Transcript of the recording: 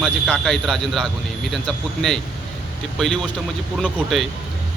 माझे काका आहेत राजेंद्र हगवणे, मी त्यांचा पुतण्या आहे. ते पहिली गोष्ट म्हणजे पूर्ण खोटं आहे.